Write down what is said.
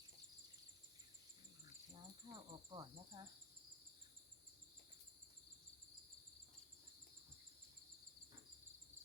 ล้างข้าวออกก่อนนะคะ